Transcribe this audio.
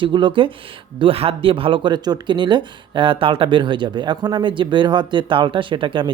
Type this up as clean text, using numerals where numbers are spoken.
বিচিগুলোকে দু হাত দিয়ে ভালো করে চটকে নিলে তালটা বের হয়ে যাবে। এখন আমি যে বের হওয়ার যে তালটা সেটাকে আমি